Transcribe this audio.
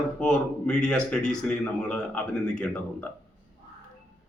Four media സ്റ്റഡീസിനെ നമ്മൾ അഭിനന്ദിക്കേണ്ടതുണ്ട്.